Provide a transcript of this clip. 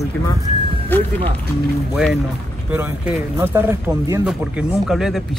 Última. Última. Bueno, pero es que no estás respondiendo porque nunca hablé de pistola.